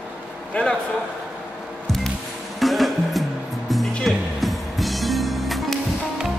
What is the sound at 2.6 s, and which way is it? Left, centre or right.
Music, centre.